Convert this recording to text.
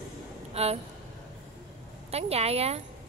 Ờ. Tấn dài ra.